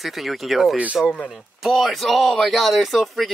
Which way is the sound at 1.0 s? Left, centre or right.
Centre.